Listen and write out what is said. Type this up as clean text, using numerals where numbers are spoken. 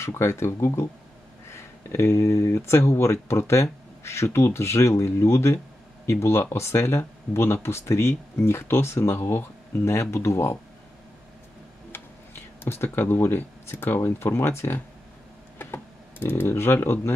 Шукайте в Google. Це говорить про те, що тут жили люди і була оселя, бо на пустирі ніхто синагог не будував. Ось така доволі цікава інформація. Жаль одне.